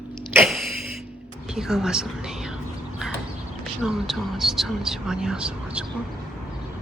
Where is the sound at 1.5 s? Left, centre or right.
Centre.